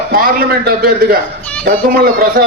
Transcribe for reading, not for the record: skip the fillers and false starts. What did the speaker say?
Parliament అభ్యర్థిగా దగ్గుమల్ల ప్రసాద్.